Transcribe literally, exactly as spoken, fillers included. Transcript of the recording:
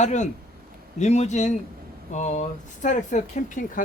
다른 리무진 어, 스타렉스 캠핑카.